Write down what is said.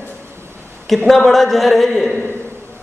कितना बड़ा जहर है ये।